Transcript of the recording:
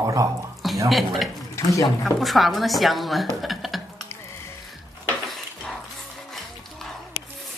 和炒和，黏糊的，成香了。还不歘不能香吗？